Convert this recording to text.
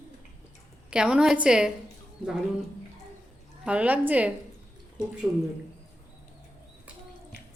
কেমন হয়েছে? দারুণ। ভালো লাগছে? খুব সুন্দর।